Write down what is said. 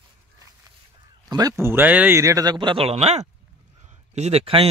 ଭାଇ, ପୁରା ଏ ଏରିଆଟା ଯାକ ପୁରା ତଳ ନା, କିଛି ଦେଖା ହିଁ।